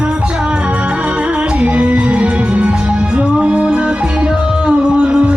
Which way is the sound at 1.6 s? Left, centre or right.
Right.